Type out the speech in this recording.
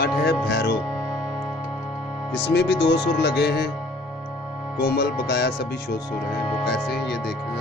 है भैरव, इसमें भी दो सुर लगे हैं, कोमल बकाया सभी शुद्ध सुर हैं। वो कैसे हैं ये देखें।